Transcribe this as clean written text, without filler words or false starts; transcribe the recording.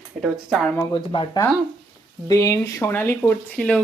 এটা হচ্ছে চারমগজ বাটা। দেন সোনালি করছিল।